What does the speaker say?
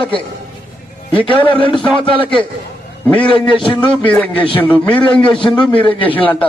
ఈ కేవలం 2 సంవత్సరాలకే మీరేం చేసిండ్రు, మీరేం చేసిండ్రు, మీరేం చేసిండ్రు, మీరేం చేసిండ్రు అంటారు.